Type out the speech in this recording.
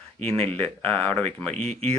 ഈ നെല്ല് അവിടെ വെക്കുമ്പോൾ ഈ